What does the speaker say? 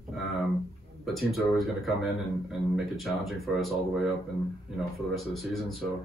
But teams are always going to come in and make it challenging for us all the way up and, you know, for the rest of the season. So.